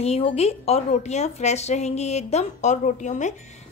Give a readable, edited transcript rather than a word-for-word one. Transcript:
नहीं होगी और रोटियां फ्रेश रहेंगी एकदम, और रोटियों में।